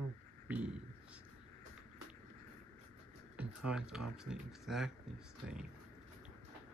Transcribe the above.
Rees. And how it's obviously exactly the same.